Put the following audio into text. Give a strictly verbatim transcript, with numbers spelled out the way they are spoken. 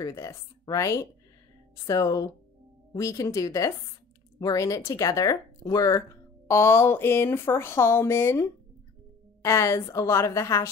Through this, right? So we can do this. We're in it together. We're all in for Hallman, as a lot of the hashtags.